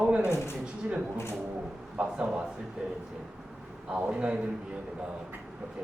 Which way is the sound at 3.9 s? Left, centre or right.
Right.